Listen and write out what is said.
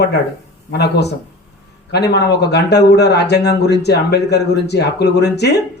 పడ్డాడు మన కోసం. కానీ మనం ఒక గంట కూడా రాజ్యాంగం గురించి, అంబేద్కర్ గురించి, హక్కుల గురించి.